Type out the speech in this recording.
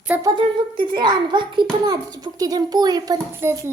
चपाती फुगते ते आणि भाकरी पण आधीची फुगते आणि पोळी पण.